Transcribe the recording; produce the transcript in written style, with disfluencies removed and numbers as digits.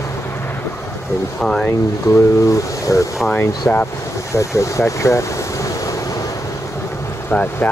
In pine glue or pine sap, etc., etc. But